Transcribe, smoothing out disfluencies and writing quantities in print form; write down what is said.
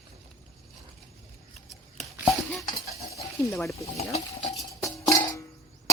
కింద పడిపోయిందా?